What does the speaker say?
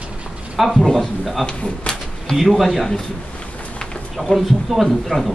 앞으로 갔습니다. 앞으로. 뒤로 가지 않았어요. 조금 속도가 늦더라도.